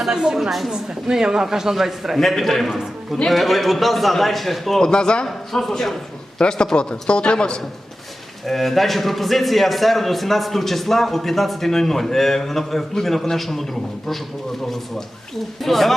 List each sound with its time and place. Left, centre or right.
0.1 s a woman's voice: centre
2.2 s a man's voice: centre
2.6 s a man's voice: centre
4.8 s a man's voice: left
5.2 s speech: centre
6.4 s a man's voice: left
8.4 s a man's voice: centre
15.6 s a man's voice: centre